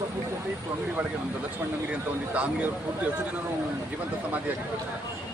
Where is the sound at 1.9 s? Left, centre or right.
Centre.